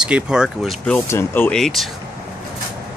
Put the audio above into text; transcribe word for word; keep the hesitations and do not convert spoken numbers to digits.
Skate park was built in oh eight.